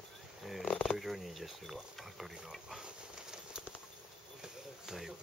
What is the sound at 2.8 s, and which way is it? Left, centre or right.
Patter, right.